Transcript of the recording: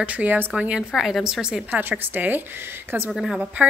Tree. I was going in for items for St. Patrick's Day because we're going to have a party.